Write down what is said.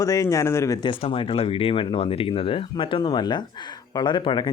അതേ ഞാനിന്നൊരു വ്യത്യസ്തമായിട്ടുള്ള വീഡിയോയുമായിട്ടാണ് വന്നിരിക്കുന്നത്. മറ്റൊന്നുമല്ല, വളരെ പഴക്കം.